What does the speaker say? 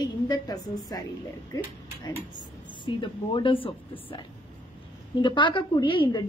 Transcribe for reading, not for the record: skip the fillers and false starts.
இந்த டசர் சாரியில இருக்கு. And see the borders of the saree. நீங்க பார்க்கக்கூடிய இந்த